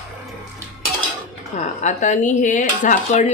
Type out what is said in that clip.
हां, आता न्ही हे झाकण.